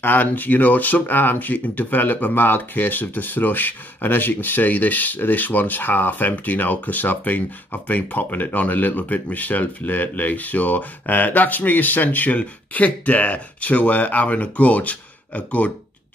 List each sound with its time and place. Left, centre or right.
0.0 s speech: left